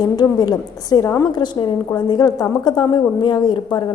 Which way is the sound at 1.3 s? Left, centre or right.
Left.